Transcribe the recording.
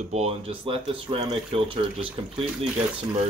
The bowl and just let the ceramic filter just completely get submerged.